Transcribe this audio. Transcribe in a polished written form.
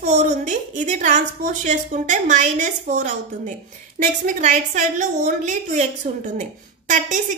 4 ఉంది, ఇది ట్రాన్స్పోజ్ చేసుకుంటే -4 అవుతుంది. నెక్స్ట్ మీకు రైట్ సైడ్లో ఓన్లీ 2x ఉంటుంది. 36.